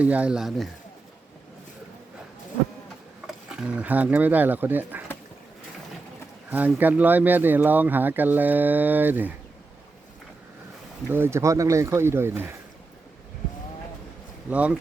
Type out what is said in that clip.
ยายหลานเนี่ย ห่างกันไม่ได้หรอกคนเนี้ย ห่างกัน100 เมตรนี่ลองหากันเลยนี่ โดยเฉพาะนักเลงเขาอีโดยเนี่ย ร้อง